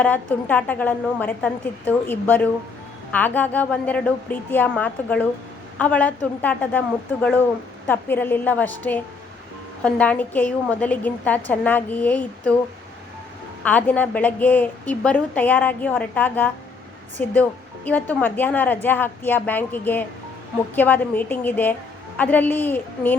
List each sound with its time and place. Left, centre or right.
0.0 s a woman's voice: centre
13.7 s a woman's voice: centre